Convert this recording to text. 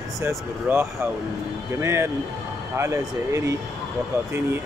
إحساس بالراحة والجمال على زائري وقاطني.